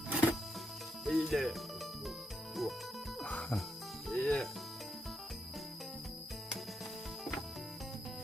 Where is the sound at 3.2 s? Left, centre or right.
Left.